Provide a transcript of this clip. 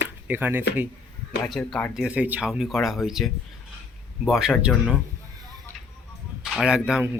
এখানে সেই গাছের কাঠ দিয়ে সেই ছাউনি করা হয়েছে বসার জন্য। আর একদম।